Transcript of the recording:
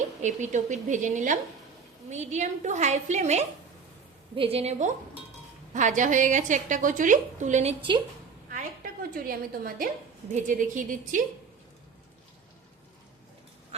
এপিট ওপিট ভেজে নিলাম। Medium to high ফ্লেমে ভেজে নেব। ভাজা হয়ে গেছে একটা কচুরি, তুলে নিচ্ছি। আরেকটা কচুরি আমি তোমাদের ভেজে দেখিয়ে দিচ্ছি।